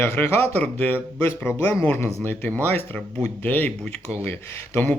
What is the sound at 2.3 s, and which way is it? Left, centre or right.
Speech, left.